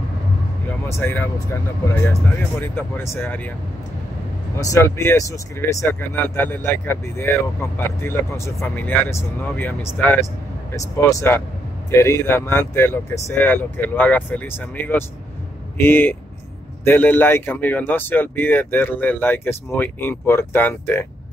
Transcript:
Y vamos a ir a buscando por allá. Está bien bonito por ese área. No se olvide suscribirse al canal, darle like al video, compartirlo con sus familiares, su novia, amistades, esposa, querida, amante, lo que sea, lo que lo haga feliz, amigos. Y denle like, amigos. No se olvide darle like, es muy importante.